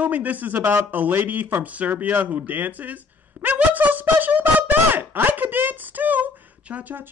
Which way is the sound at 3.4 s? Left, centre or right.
Right.